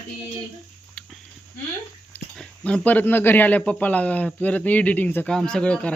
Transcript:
मग परत ना घरी आल्या पप्पाला परत एडिटिंगचं काम सगळं करा.